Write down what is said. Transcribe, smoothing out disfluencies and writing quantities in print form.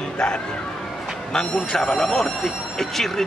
Ma ncuntrava la morti e ci